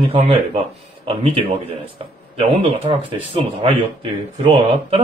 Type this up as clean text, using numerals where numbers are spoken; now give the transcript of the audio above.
に考えれば、見てるわけじゃないですか。じゃあ温度が高くて湿度も高いよっていうフロアがあったら、